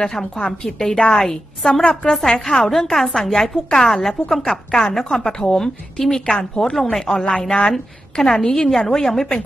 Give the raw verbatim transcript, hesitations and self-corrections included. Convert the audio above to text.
ระทำความผิดใดๆสำหรับกระแสข่าวเรื่องการสั่งย้ายผู้การและผู้กำกับการนครปฐมที่มีการโพสต์ลงในออนไลน์นั้นขณะนี้ยืนยันว่ายังไม่เป็น